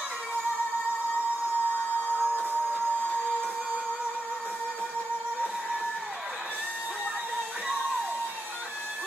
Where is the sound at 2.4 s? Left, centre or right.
Right.